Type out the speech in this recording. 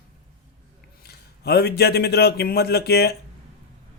હવે વિદ્યાર્થી મિત્રો, કિંમત લખીએ.